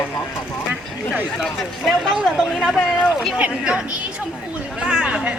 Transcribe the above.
เบลกล้องเหลือตรงนี้นะเบล ที่เห็นเก้าอี้ชมพูหรือเปล่า